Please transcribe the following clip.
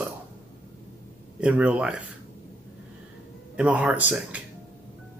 In real life. And my heart sank.